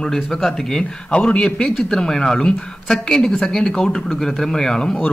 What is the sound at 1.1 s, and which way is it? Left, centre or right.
Speech, left.